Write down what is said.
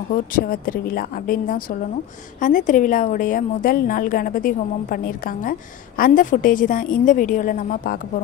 மகோற்சவ திருவிழா அப்படின்னு தான் சொல்லணும். அந்த திருவிழாவுடைய முதல் நாள் கணபதி ஹோமம் பண்ணியிருக்காங்க. அந்த ஃபுட்டேஜ் தான் இந்த வீடியோவில் நம்ம பார்க்க போகிறோம்.